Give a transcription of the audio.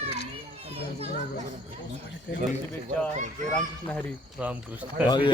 शुभेच्छा. जय रामकृष्ण हरी. रामकृष्ण.